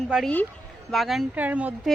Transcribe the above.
বাড়ি বাগানটার মধ্যে।